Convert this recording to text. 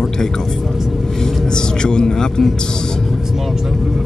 Takeoff. Es ist schon Abend.